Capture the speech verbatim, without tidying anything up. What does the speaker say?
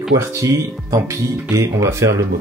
QWERTY, tant pis, et on va faire le mot.